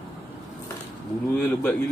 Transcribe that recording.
Bulu dia lebat gila.